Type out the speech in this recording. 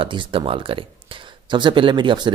ही इस्तेमाल करें। सबसे पहले मेरी आपसे।